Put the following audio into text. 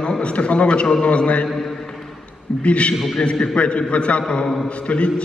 Стефановича, одного з найбільших українських поетів ХХ століття.